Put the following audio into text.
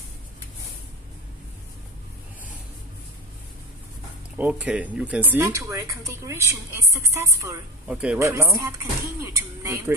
Okay, you can see. The network configuration is successful. Okay, right now tap continue to name.